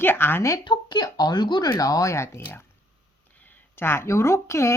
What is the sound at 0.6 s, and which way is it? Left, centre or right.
Speech, left.